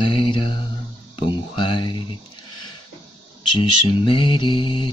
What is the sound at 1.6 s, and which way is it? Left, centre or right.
Mantra, centre.